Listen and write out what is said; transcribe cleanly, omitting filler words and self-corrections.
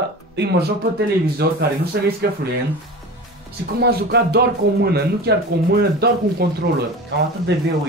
Îi mă joc pe televizor care nu se mișcă fluent și cum am jucat doar cu o mână, nu chiar cu o mână, doar cu un controller. Cam atât de greu.